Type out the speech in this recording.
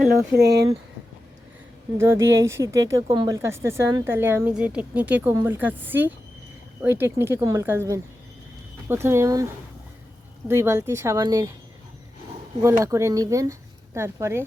Hello friend, যদি এই শীতে কেউ কম্বল কাচতে চান তাহলে আমি যে টেকনিকে কম্বল কাচছি ওই টেকনিকে কম্বল কাচবেন। প্রথমে এমন দুই বালতি সাবানের গোলা করে নেবেন, তারপরে।